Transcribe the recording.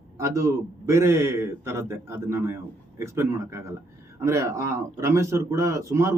ಅದು ಬೇರೆ ಥರದ್ದೇ, ಅದನ್ನ ನಾನು ಎಕ್ಸ್ಪ್ಲೇನ್ ಮಾಡೋಕ್ಕಾಗಲ್ಲ. ಅಂದರೆ ಆ ರಮೇಶ್ ಸರ್ ಕೂಡ ಸುಮಾರು.